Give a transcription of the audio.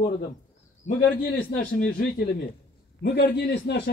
Городом. Мы гордились нашими жителями, мы гордились нашей.